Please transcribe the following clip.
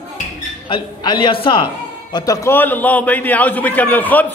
اليسار، وتقول اللهم إني أعوذ بك من الخبث.